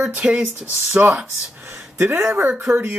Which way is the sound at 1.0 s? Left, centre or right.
Right.